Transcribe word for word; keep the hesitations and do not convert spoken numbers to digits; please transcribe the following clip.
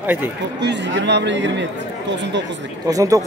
Ayting. To'qqiz yuz yigirma bir yigirma yetti to'qson to'qqizlik. To'qson to'qqiz.